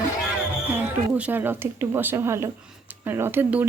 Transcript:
হ্যাঁ, একটু বসে, আর রথে একটু বসা ভালো। আর রথের দড়ি।